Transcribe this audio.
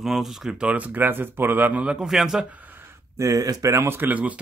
Nuevos suscriptores, gracias por darnos la confianza. Esperamos que les guste.